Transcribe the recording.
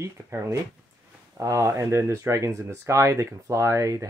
Apparently. And then there's dragons in the sky. They can fly. They